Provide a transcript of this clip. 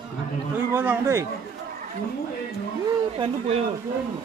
ফুৰিব যাওঁ দেই। পেণ্টটো পৰি গ'ল।